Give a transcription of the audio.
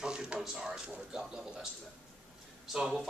Chunk components are. It's more of a gut level estimate. So we'll